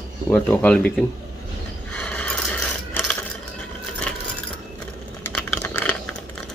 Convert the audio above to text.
Buat dua kali bikin.